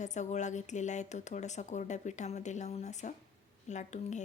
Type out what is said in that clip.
त्याचा गोळा घेतलेला आहे, तो थोडासा कोरड्या पिठामध्ये लावून असा लाटून घ्यायचा.